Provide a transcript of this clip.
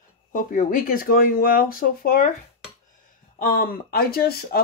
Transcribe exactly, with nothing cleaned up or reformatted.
Hope your week is going well so far. Um, I just